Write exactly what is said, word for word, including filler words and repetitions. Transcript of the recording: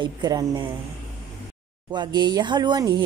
කරන්න. ඔයාගේ යහළුවන්.